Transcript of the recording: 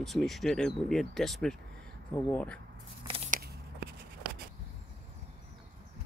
Something straight out, but they're desperate for water.